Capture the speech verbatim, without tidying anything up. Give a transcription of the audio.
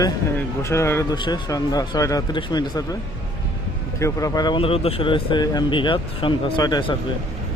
ঘোষেরহাটের উদ্দেশ্যে সন্ধ্যা ছয়টা তিরিশ মিনিটে ছাড়বে। খেপুরা পায়রা বন্দরের উদ্দেশ্যে রয়েছে এমভি ঘাট, সন্ধ্যা ছয়টায় ছাড়বে।